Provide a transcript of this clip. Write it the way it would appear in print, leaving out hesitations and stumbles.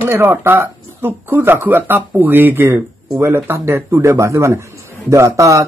ျဲၣ်ထီၣ်တၢ်သူၣ်ခုသးခုအတၢ်ပှ့ၤက့ၤ ပဝဲလၢတၢ်ဒဲးတူၢ်ဒဲးဘးသ့ၣ်တဖၣ်န့ၣ် ဒီးအတၢ်